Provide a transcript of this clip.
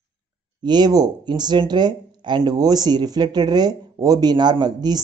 AO incident ray and OC reflected ray, OB normal. These